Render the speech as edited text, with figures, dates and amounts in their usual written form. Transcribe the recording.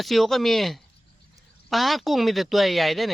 ซิวก็มี ปลากุ้งมีแต่ตัวใหญ่ด้วย